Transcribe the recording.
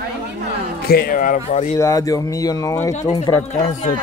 Qué barbaridad, Dios mío, no, esto es un fracaso.